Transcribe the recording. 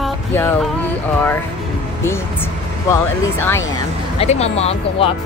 Yo, we are beat. Well, at least I am. I think my mom can walk.